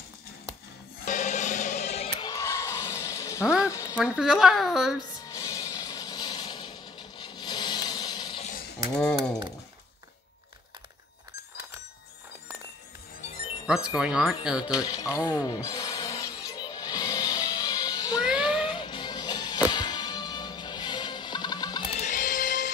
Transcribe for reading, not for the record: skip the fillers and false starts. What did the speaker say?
Huh? Run for your lives! Oh. What's going on? Oh.